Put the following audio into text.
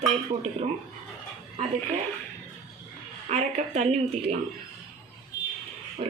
தயிர் போட்டுக்கிறோம். அதுக்கு அரை கப் தண்ணி ஊற்றிக்கலாம். ஒரு